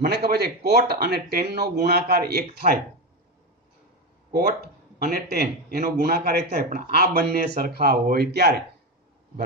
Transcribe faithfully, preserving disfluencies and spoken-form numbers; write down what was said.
મને ખબર છે કોટ અને ટેનનો ગુણાકાર એક થાય, કોટ અને ટેન એનો ગુણાકાર એક થાય, પણ આ બંને સરખા હોય ત્યારે.